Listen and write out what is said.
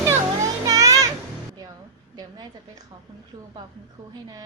หนูเลยนะ เดี๋ยวแม่จะไปขอคุณครูบอกคุณครูให้นะ